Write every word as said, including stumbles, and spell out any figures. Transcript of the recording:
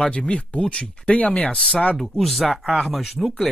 Vladimir Putin tem ameaçado usar armas nucleares.